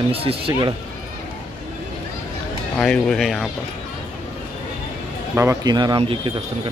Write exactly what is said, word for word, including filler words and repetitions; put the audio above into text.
शिष्यगण आए हुए हैं यहाँ पर बाबा कीनाराम जी के दर्शन करने।